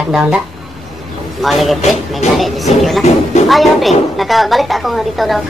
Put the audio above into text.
Lockdown da. Mao lagi, pre, may gani GCQ na. Ayo pre, nakabalik ako nga dito daw.